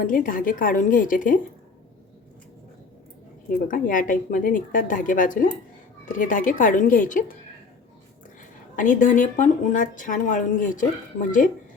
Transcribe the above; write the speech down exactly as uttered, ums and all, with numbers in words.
मधले धागे काढून घ्यायचे ते. हे बघा, या टाईपमध्ये निघतात धागे बाजूला, तर हे धागे काढून घ्यायचेत. आणि धने पण उन्हात छान वाळून घ्यायचे, म्हणजे.